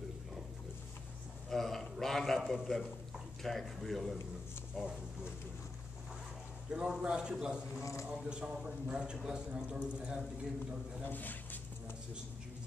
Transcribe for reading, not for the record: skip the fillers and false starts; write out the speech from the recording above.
This offering plate. Rhonda, I put that tax bill in the offering plate, please. Dear Lord, we ask your blessing on this offering. We ask your blessing on those that have to give and those that have not. We ask this in Jesus'